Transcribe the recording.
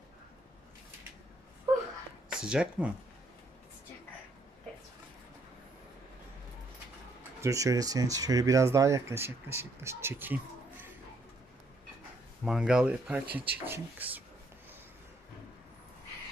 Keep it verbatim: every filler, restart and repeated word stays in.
Sıcak mı? Sıcak. Evet. Dur şöyle seni şöyle biraz daha yaklaş yaklaş yaklaş çekeyim. Mangal yaparken çekeyim kızım.